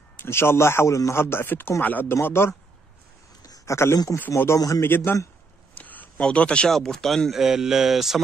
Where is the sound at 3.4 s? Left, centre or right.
Left.